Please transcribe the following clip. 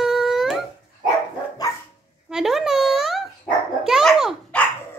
Madonna, क्या हुआ?